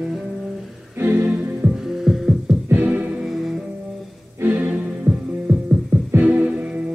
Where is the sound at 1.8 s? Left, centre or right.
Centre.